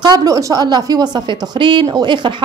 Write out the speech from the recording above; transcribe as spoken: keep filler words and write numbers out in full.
قابلوا ان شاء الله في وصفات اخرين. واخر.